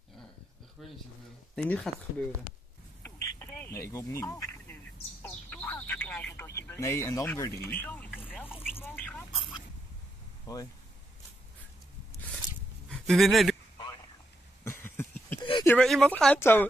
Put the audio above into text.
Ja, er gebeurt niet zoveel. Nee, nu gaat het gebeuren. Toets 2. Nee, ik wil opnieuw. Hoofdmenu. Om toegang te krijgen tot je bericht. Nee, en dan weer 3. Persoonlijke welkomstboodschap. Hoi. Nee, nee, nee. Ja, maar iemand gaat zo.